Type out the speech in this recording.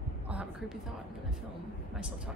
I'll have a creepy thought and then I film myself talking.